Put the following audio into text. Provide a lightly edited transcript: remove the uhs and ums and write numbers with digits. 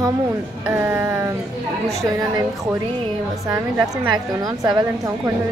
همون گوشت و اینا نمی‌خوریم، واسه همین رفتیم مکدونالدز اول امتحان کنیم.